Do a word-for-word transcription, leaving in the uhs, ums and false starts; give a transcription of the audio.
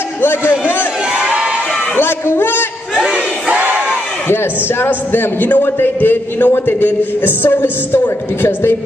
Like a what? Like a what? Yes, shout outs to them. You know what they did? You know what they did? It's so historic because they